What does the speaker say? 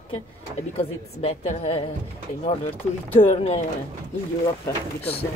Because it's better in order to return in Europe because.